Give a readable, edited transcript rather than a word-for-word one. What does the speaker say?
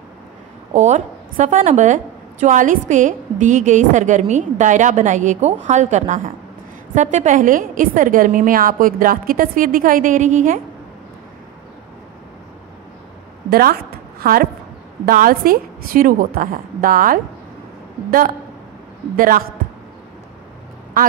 और सफ़ा नंबर 44 पे दी गई सरगर्मी दायरा बनाइए को हल करना है। सबसे पहले इस सरगर्मी में आपको एक दरख्त की तस्वीर दिखाई दे रही है। दरख्त हर्फ दाल से शुरू होता है। दाल, द, दरख्त।